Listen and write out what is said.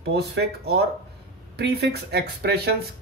Postfix और prefix expressions.